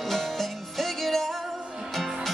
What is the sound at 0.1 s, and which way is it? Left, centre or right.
Music, centre.